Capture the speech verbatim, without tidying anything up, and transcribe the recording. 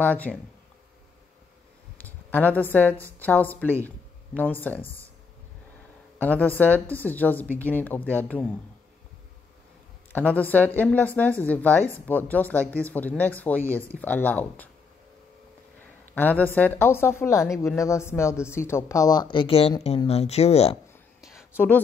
Imagine. Another said, child's play, nonsense. Another said, this is just the beginning of their doom. Another said, aimlessness is a vice, but just like this for the next four years, if allowed. Another said, Hausa Fulani will never smell the seat of power again in Nigeria. So those